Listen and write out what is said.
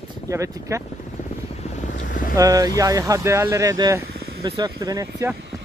Jeg vet ikke. Jeg hadde allerede besøkt Venezia.